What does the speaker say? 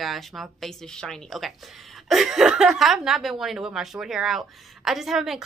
Gosh, my face is shiny. Okay. I've not been wanting to whip my short hair out. I just haven't been